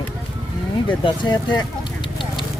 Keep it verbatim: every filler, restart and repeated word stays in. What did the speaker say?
อืมเป็นตาแซ่บแท้